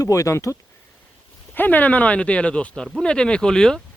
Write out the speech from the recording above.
Boydan tut. Hemen hemen aynı değerli dostlar. Bu ne demek oluyor?